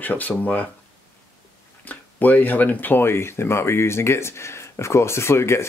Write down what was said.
Workshop somewhere where you have an employee that might be using it. Of course, the Flugge gets